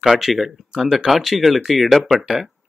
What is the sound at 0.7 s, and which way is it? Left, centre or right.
Speech, centre.